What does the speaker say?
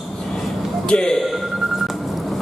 Και